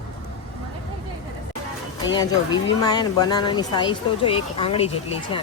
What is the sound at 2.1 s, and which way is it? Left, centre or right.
Speech, centre.